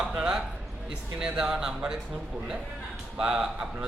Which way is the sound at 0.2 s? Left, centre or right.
Centre.